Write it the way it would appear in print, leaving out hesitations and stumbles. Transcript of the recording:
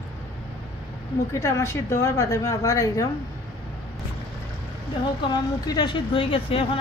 মুখিটা আমার সিদ্ধ হওয়ার বাদে আমি আবার আইরাম। দেখো, আমার মুখিটা সিদ্ধ অই গেছে, এখন।